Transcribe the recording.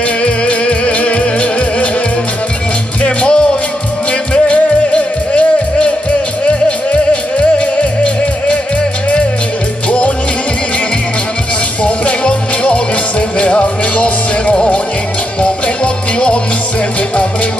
Nemoj ne me goni, po brego ti odi sebe, a brego se ronji, po brego ti odi sebe, a brego.